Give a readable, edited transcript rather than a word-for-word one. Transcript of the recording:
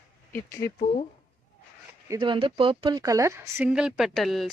இட்லி பூ. இது வந்து purple colour single petal.